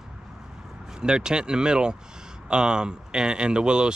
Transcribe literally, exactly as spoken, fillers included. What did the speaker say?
Their tent in the middle, um, and, and the willows.